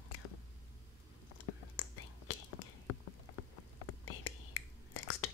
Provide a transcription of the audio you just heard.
I'm thinking maybe next to.